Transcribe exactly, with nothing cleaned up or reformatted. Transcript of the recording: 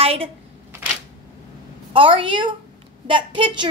Are you? That picture.